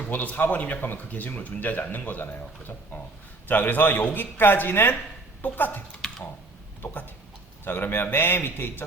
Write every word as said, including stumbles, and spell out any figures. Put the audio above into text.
번호 사 번 입력하면 그 게시물 존재하지 않는 거잖아요. 그죠? 어. 자, 그래서 여기까지는 똑같아요. 어, 똑같아요. 자, 그러면 맨 밑에 있죠?